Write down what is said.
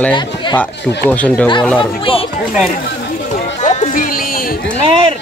Oleh Pak Dukuh Sendowolor. Kunir. Oh, gembili. Kunir.